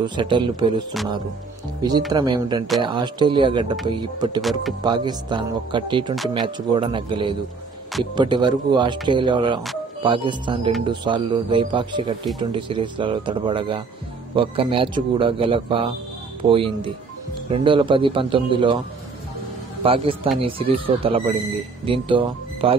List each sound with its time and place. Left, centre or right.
0.0 s speech: centre
4.4 s speech: centre
4.8 s speech: centre
19.8 s speech: centre